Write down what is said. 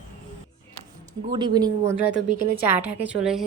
Good evening বন্ধুরা, তো বিকেলে চা ঠাকে চলে এসেছি।